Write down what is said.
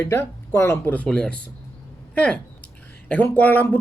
এটা কুয়ালালামপুরে চলে আসছে। হ্যাঁ, এখন কুয়ালালামপুর।